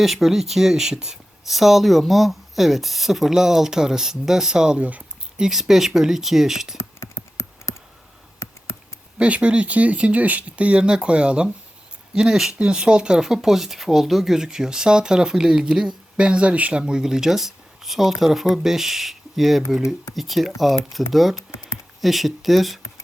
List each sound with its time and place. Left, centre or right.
0.0 s speech: centre
4.8 s speech: right
5.4 s speech: centre
6.7 s a sound: left
9.1 s speech: centre